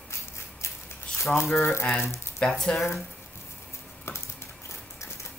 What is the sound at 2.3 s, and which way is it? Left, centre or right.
Speech, centre.